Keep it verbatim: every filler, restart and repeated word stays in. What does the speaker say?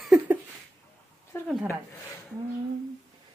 सोर खोन्थानाय?